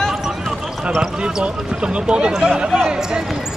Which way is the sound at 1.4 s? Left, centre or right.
Right.